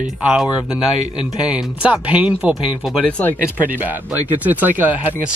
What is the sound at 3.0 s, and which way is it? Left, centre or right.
Speech, centre.